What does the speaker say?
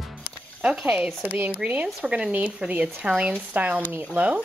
Okay, so the ingredients we're gonna need for the Italian style meatloaf.